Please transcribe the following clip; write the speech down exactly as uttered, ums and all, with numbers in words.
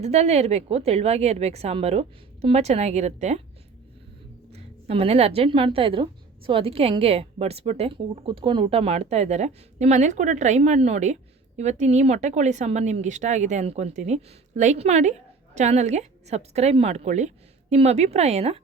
ಹದದಲ್ಲೇ ಇರಬೇಕು, ತೆಳುವಾಗೇ ಇರಬೇಕು ಸಾಂಬಾರು, ತುಂಬ ಚೆನ್ನಾಗಿರುತ್ತೆ. ನಮ್ಮ ಮನೇಲಿ ಅರ್ಜೆಂಟ್ ಮಾಡ್ತಾಯಿದ್ರು, ಸೊ ಅದಕ್ಕೆ ಹಂಗೆ ಬಡಿಸ್ಬಿಟ್ಟೆ. ಊಟ ಕೂತ್ಕೊಂಡು ಊಟ ಮಾಡ್ತಾಯಿದ್ದಾರೆ. ನಿಮ್ಮ ಮನೇಲಿ ಕೂಡ ಟ್ರೈ ಮಾಡಿ ನೋಡಿ. ಇವತ್ತಿನ ಈ ಮೊಟ್ಟೆ ಕೋಳಿ ಸಾಂಬಾರು ನಿಮ್ಗೆ ಇಷ್ಟ ಆಗಿದೆ ಅಂದ್ಕೊತೀನಿ. ಲೈಕ್ ಮಾಡಿ, ಚಾನಲ್ಗೆ ಸಬ್ಸ್ಕ್ರೈಬ್ ಮಾಡ್ಕೊಳ್ಳಿ. ನಿಮ್ಮ ಅಭಿಪ್ರಾಯನ.